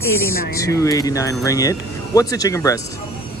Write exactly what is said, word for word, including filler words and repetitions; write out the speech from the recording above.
eighty-nine. two eighty-nine ringgit. What's a chicken breast?